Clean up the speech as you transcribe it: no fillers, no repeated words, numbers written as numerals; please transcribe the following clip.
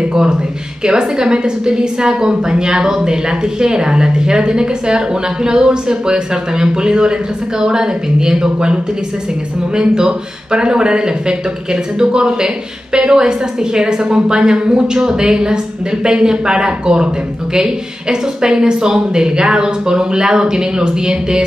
Corte, que básicamente se utiliza acompañado de la tijera. La tijera tiene que ser una fila dulce, puede ser también pulidora, entresacadora, dependiendo cuál utilices en ese momento para lograr el efecto que quieres en tu corte, pero estas tijeras se acompañan mucho del peine para corte, ¿ok? Estos peines son delgados, por un lado tienen los dientes